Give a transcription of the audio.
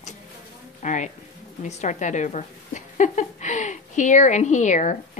All right, let me start that over. Here and here,